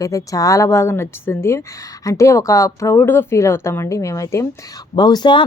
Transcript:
అయితే చాలా బాగా నచ్చుతుంది. అంటే ఒక ప్రౌడ్గా ఫీల్ అవుతామండి మేమైతే. బహుశా.